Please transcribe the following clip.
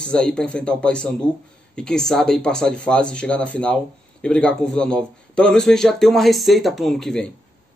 Aí para enfrentar o Paysandu e quem sabe aí passar de fase, chegar na final e brigar com o Vila Nova. Pelo menos pra gente já ter uma receita para o ano que vem.